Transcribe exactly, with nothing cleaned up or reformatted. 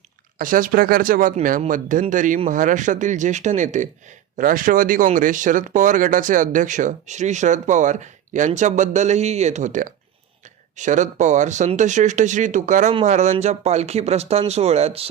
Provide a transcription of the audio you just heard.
अशाच प्रकारच्या बातम्या मध्यंतरी महाराष्ट्रातील ज्येष्ठ नेते, राष्ट्रवादी काँग्रेस शरद पवार गटाचे अध्यक्ष श्री शरद पवार यांच्याबद्दलही येत होत्या. शरद पवार संतश्रेष्ठ श्री तुकाराम महाराजांच्या पालखी प्रस्थान सोहळ्यात.